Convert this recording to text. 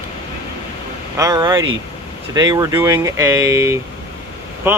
Alrighty, today we're doing a pump.